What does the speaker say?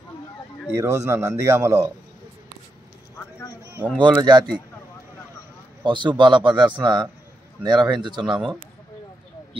ఈ రోజున నందిగామలో ఒంగోలు జాతి పశు బల ప్రదర్శన నిర్వహించుచున్నాము.